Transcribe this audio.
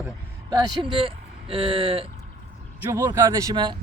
Ben şimdi Cumhur kardeşime.